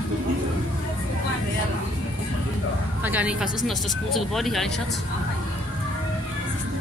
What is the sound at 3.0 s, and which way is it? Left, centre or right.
Speech, centre.